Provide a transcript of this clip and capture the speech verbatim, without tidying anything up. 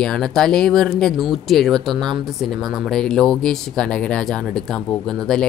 ആണ്. തലൈവറിന്റെ നൂറ്റി എഴുപത്തൊന്നാമത്തെ സിനിമ നമ്മുടെ ലോകേഷ് കനകരാജാണ് എടുക്കാൻ പോകുന്നത്.